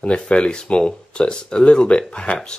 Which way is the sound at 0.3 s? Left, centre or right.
Left.